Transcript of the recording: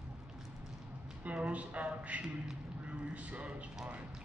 That was actually really satisfying.